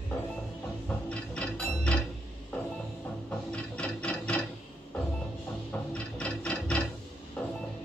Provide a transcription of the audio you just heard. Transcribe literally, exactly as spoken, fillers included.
(no speech)